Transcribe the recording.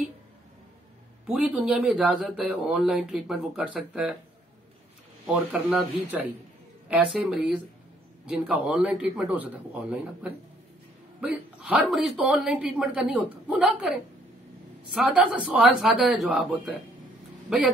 पूरी दुनिया में इजाजत है, ऑनलाइन ट्रीटमेंट वो कर सकता है और करना भी चाहिए। ऐसे मरीज जिनका ऑनलाइन ट्रीटमेंट हो सकता है वो ऑनलाइन आप करें। भाई हर मरीज तो ऑनलाइन ट्रीटमेंट का नहीं होता, वो ना करें। सादा सा सवाल सादा सा जवाब होता है भाई।